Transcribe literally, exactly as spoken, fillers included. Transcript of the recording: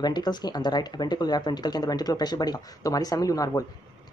Ventricles के अंदर, right ventricle left ventricle के अंदर वेंट्रिकुलर प्रेशर बढ़ेगा तो हमारी semi lunar wall.